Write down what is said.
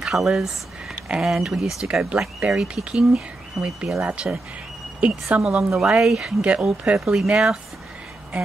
Colours, and we used to go blackberry picking, and we'd be allowed to eat some along the way and get all purpley mouth.